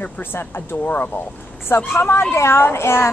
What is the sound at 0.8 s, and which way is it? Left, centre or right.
Speech, left.